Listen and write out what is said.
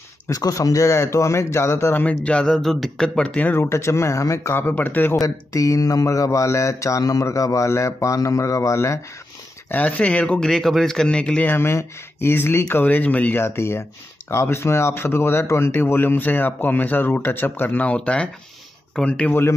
इसको समझा जाए तो हमें ज़्यादा जो दिक्कत पड़ती है ना रूट टचअप में, हमें कहाँ पे पड़ती है। देखो 3 नंबर का बाल है, 4 नंबर का बाल है, 5 नंबर का बाल है, ऐसे हेयर को ग्रे कवरेज करने के लिए हमें ईजिली कवरेज मिल जाती है। आप इसमें आप सभी को पता है 20 वॉल्यूम से आपको हमेशा रूट टचअप करना होता है। 20 वॉल्यूम।